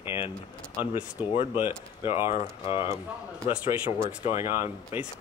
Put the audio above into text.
And unrestored, but there are restoration works going on.